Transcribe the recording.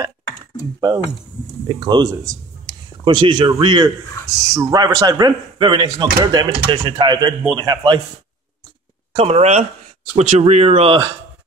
Boom. It closes. Of course, here's your rear driver's side rim. Very nice, no curb damage. There's your tire thread, more than half life. Coming around, it's what your rear